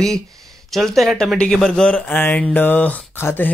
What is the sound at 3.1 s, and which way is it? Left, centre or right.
Speech, left.